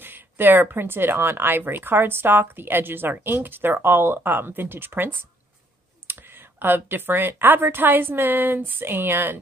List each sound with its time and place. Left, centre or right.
0.0 s speech: right